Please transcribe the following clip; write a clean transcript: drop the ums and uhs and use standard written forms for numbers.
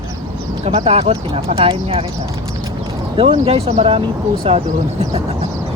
Huwag ka matakot, pinapakain nga kita. Doon guys, so maraming pusa doon.